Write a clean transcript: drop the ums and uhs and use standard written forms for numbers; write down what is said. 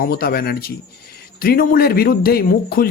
মমতা ব্যানার্জি। তৃণমূলের বিরুদ্ধেই মুখ।